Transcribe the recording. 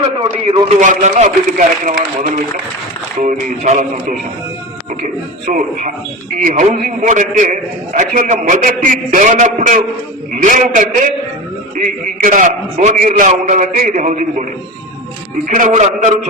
తోటి ఈ రెండు వార్డులలో అభివృద్ధి కార్యక్రమాన్ని మొదలుపెట్టాం. సో ఇది చాలా సంతోషం. ఓకే, సో ఈ హౌసింగ్ బోర్డ్ అంటే యాక్చువల్ గా మొదటి డెవలప్డ్ లేఅవుట్ అంటే ఇక్కడ భువనగిరిలా ఉన్నదంటే ఇది హౌసింగ్ బోర్డు. ఇక్కడ కూడా అందరూ.